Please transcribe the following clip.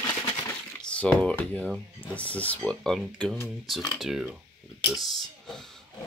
So yeah, this is what I'm going to do with this.